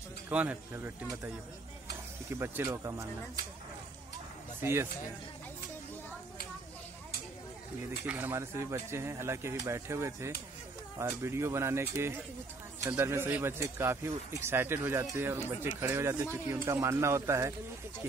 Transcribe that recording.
कौन है favourite team बताइए, क्योंकि बच्चे लोगों का मानना है CSK। ये देखिए हमारे सभी बच्चे हैं, हालांकि अभी बैठे हुए थे और वीडियो बनाने के संदर्भ में सभी बच्चे काफ़ी एक्साइटेड हो जाते हैं और बच्चे खड़े हो जाते हैं, क्योंकि उनका मानना होता है कि।